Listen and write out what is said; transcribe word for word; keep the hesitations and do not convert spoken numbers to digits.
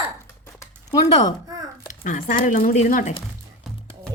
ഉണ്ടോ? ആ, സാരമില്ല, ഒന്നുകൂടി ഇരുന്നോട്ടെ.